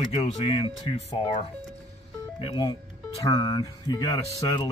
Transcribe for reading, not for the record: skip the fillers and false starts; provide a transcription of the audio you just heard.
It goes in too far, it won't turn. You got to settle.